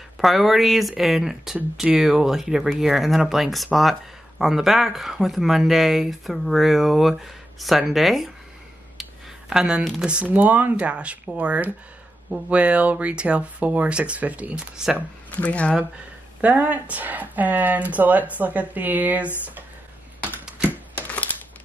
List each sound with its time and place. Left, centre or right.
0.2 s speech: centre
9.5 s speech: centre
10.2 s speech: right; by 15.0 s centre
15.4 s speech: left
16.3 s speech: right
21.1 s a sound: left